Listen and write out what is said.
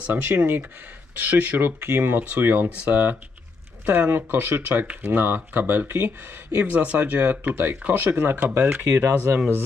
Sam silnik, trzy śrubki mocujące ten koszyczek na kabelki i w zasadzie tutaj koszyk na kabelki razem z